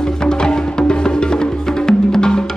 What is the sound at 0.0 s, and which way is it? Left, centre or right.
Music, left.